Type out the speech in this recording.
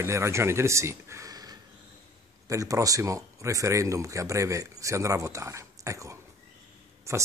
Le ragioni del sì per il prossimo referendum che a breve si andrà a votare. Ecco, fa.